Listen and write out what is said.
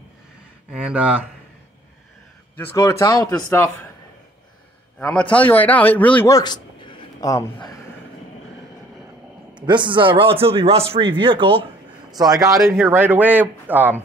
And just go to town with this stuff. And I'm gonna tell you right now, it really works. This is a relatively rust-free vehicle, so I got in here right away.